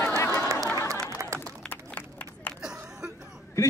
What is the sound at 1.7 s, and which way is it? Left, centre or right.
Run, left.